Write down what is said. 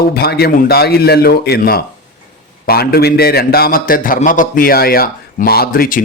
സൗഭാഗ്യമുണ്ടായില്ലല്ലോ എന്ന് പാണ്ഡുവിന്റെ രണ്ടാമത്തെ ധർമ്മപത്നിയായ മാദ്രി.